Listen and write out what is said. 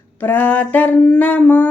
ప్రాతర్నమా.